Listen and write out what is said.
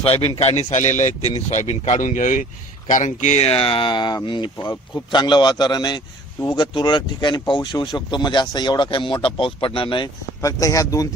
Soybean काढणीस आलेलं आहे, त्यांनी सोयाबीन काढून घ्यावी, कारण की खूप चांगलं वातावरण आहे. उगं तुरळक ठिकाणी पाऊस येऊ शकतो, म्हणजे असा एवढा काही मोठा पाऊस पडणार नाही. फक्त ह्या दोन.